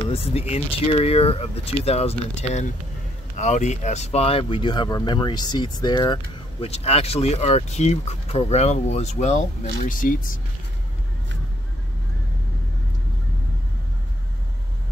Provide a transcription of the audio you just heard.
This is the interior of the 2010 Audi S5. We do have our memory seats there, which actually are key programmable as well, memory seats.